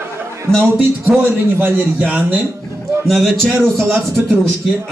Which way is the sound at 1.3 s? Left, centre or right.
Right.